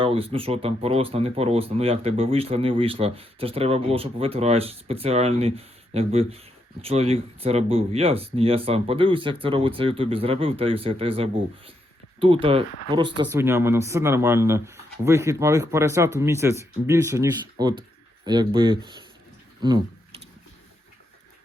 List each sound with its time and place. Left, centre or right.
0.0 s speech: centre